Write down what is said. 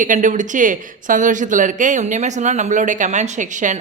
கண்டுபிடிச்சி சந்தோஷத்தில் இருக்குது. உண்மையுமே சொன்னால் நம்மளுடைய கமெண்ட் செக்ஷன்.